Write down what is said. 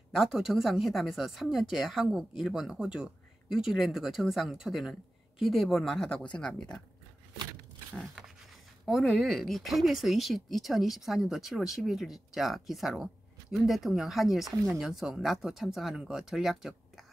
나토 정상회담에서 3년째 한국, 일본, 호주, 뉴질랜드의 정상 초대는 기대해볼 만하다고 생각합니다. 오늘 이 KBS 2024년도 7월 11일자 기사로 윤 대통령 한일 3년 연속 나토 참석하는 것 전략적